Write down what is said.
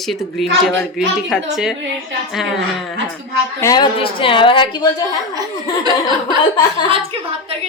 তো green tea, আবার green tea খাচ্ছে। হ্যাঁ হ্যাঁ হ্যাঁ, এবার দৃষ্টি, হ্যাঁ, কি বলছো? হ্যাঁ। আজকে ভাত।